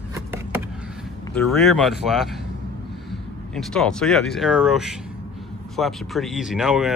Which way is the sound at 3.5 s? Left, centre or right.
Centre.